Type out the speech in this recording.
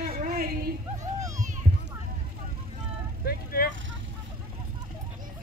Righty. Thank you, dear.